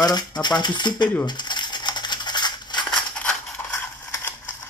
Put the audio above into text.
Agora na parte superior.